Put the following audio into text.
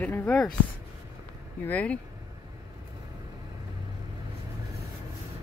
It in reverse. You ready?